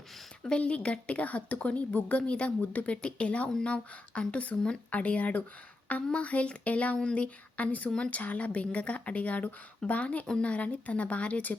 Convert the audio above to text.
వెళ్ళి గట్టిగా హత్తుకొని బుగ్గ మీద ముద్దు పెట్టి ఎలా ఉన్నావు అంటూ సుమన్ అడిగాడు. అమ్మ హెల్త్ ఎలా ఉంది అని సుమన్ చాలా బెంగగా అడిగాడు. బానే ఉన్నారని తన భార్య.